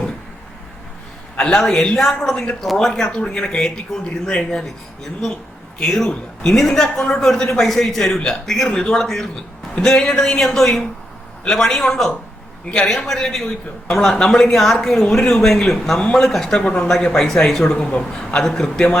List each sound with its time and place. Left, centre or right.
1.4 s a man's voice: centre
5.8 s a man's voice: centre
16.0 s a man's voice: centre
16.2 s a man's voice: centre